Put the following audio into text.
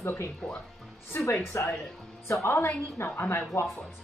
Looking for. Super excited. So all I need now are my waffles.